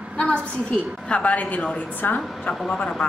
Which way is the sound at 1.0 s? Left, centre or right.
Left.